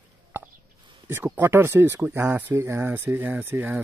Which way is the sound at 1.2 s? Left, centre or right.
Right.